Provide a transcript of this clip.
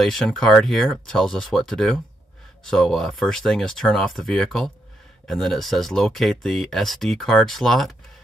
Card here tells us what to do. So first thing is turn off the vehicle, and then it says locate the SD card slot.